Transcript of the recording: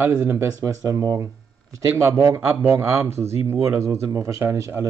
Alle sind im Best Western morgen. Ich denke mal, ab morgen Abend, so 7 Uhr oder so, sind wir wahrscheinlich alle.